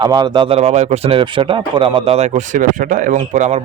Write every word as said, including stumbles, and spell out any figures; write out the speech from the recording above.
আমার দাদার বাবাই করছেন এই ব্যবসাটা, পরে আমার দাদাই করছে ব্যবসাটা এবং পরে আমার।